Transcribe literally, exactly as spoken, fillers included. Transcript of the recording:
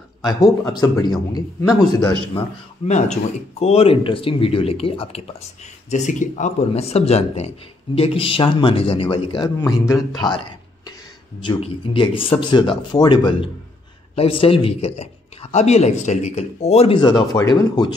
I hope आप सब बढ़िया होंगे। मैं हूं सिद्धार्थ शर्मा और मैं आ चुका हूं एक और इंटरेस्टिंग वीडियो लेके आपके पास। जैसे कि आप और मैं सब जानते हैं, इंडिया की शान माने जाने वाली कार महिंद्रा थार है, जो कि इंडिया की सबसे ज़्यादा affordable lifestyle vehicle है। अब ये लाइफस्टाइल व्हीकल और भी ज़्यादा अफोर्डेबल हो।